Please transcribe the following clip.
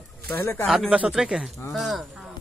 पहले आप भी बसोत्रे के हैं? हाँ।